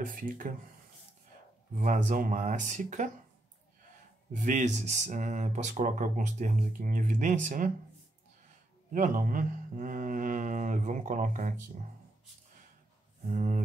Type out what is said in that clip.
Fica vazão mássica vezes, posso colocar alguns termos aqui em evidência, né? Melhor não, né? Vamos colocar aqui.